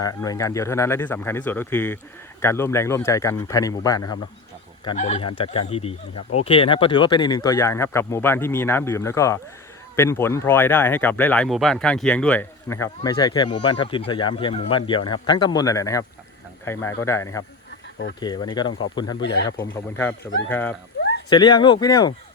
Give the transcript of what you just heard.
หน่วยงานเดียวเท่านั้นและที่สำคัญที่สุดก็คือการร่วมแรงร่วมใจกันภายในหมู่บ้านนะครับเนาะ ครับผม การบริหารจัดการที่ดีนะครับโอเคนะครับก็ถือว่าเป็นอีกหนึ่งตัวอย่างครับกับหมู่บ้านที่มีน้ำดื่ม แล้วก็เป็นผลพลอยได้ให้กับหลาย ๆ หมู่บ้านข้างเคียงด้วยนะครับไม่ใช่แค่หมู่บ้านทับทิมสยามเพียงหมู่บ้านเดียวนะครับทั้งตำบลนั่นแหละนะครับ ครับทั้ง ใครมาก็ได้นะครับ โอเค วันนี้ก็ต้องขอบคุณท่านผู้ใหญ่ครับผมขอบคุณครับสวัสดีครับ เสร็จหรือยังลูกพี่นิว